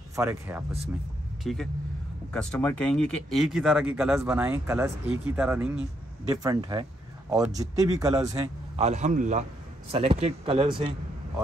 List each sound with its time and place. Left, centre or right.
0.1 s a man's voice: centre